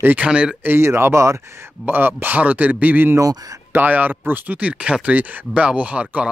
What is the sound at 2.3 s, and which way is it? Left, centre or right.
Speech, right.